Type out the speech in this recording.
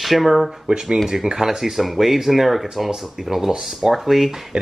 Shimmer, which means you can kind of see some waves in there. It gets almost even a little sparkly. It